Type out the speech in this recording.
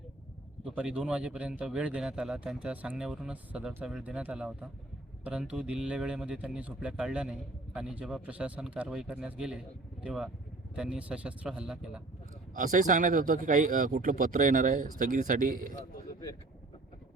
दुपारी 2 वाजेपर्यंत वेळ देण्यात आला. त्यांच्या सांगण्यावरूनच सदरचा वेळ देण्यात आला होता, परंतु दिलेल्या वेळेमध्ये त्यांनी झोपड्या काढल्या नाही आणि जेव्हा प्रशासन कारवाई करण्यास गेले तेव्हा त्यांनी सशस्त्र हल्ला केला. असंही सांगण्यात होतं की काही कुठलं पत्र येणार आहे स्थगितीसाठी.